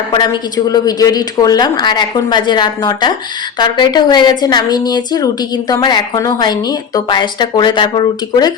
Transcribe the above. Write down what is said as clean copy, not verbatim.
তারপর আমি কিছুগুলো ভিডিও এডিট করলাম। আর এখন বাজে রাত 9টা। তরকারিটা হয়ে গেছে, নামিয়ে নিয়েছি। রুটি কিন্তু আমার এখনও হয়নি, তো পায়েসটা করে তারপর রুটি করে।